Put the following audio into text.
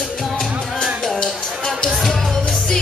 All my life, I could swallow the sea.